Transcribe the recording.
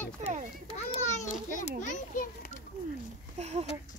А маленькие, маленькие.